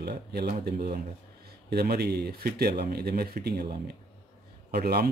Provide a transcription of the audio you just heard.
இல்லை, எல்லாமே தெம்பு தாங்க. இதே மாதிரி ஃபிட்டு எல்லாமே, இதே மாதிரி ஃபிட்டிங் எல்லாமே. அப்படி.